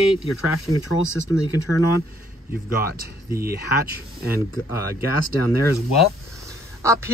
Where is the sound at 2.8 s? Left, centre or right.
Right.